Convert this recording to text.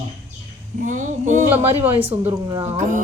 உங்களை மாதிரி வாய்ஸ் வந்துருங்க. ஆமா.